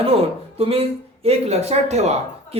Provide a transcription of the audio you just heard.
म्हणून तुम्ही एक लक्षात ठेवा की.